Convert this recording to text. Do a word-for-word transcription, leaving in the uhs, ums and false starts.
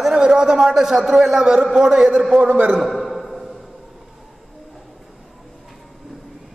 അതിന് വിരോധമായിട്ട് ശത്രു എല്ലാ വെറുപ്പോടും എതിർപ്പോടും വരുന്നു.